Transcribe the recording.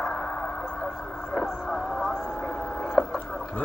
Especially since Hamas is getting.